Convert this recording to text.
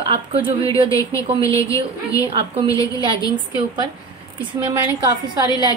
आपको जो वीडियो देखने को मिलेगी ये आपको मिलेगी लेगिंग्स के ऊपर। इसमें मैंने काफ़ी सारी